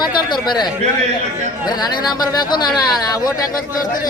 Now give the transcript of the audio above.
ಮಾತಾಡ್ತಾರೆ. ಬರೇ ಬರೀ ನನಗೆ ನಂಬರ್ ಬೇಕು, ನಾನು ಓಟ್ ಹಾಕೋದು ತೋರಿಸ್ತೀನಿ.